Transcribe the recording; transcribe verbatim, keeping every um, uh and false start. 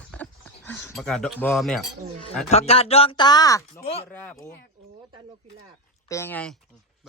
ประกาศบอแม่ ผักกาดดองตา นกพิราบโอ้ โอ้ตานกพิราบ เป็นยังไง